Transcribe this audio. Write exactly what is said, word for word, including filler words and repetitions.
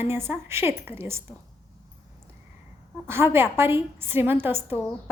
आणि असा शेतकरी असतो. हा व्यापारी श्रीमंत असतो.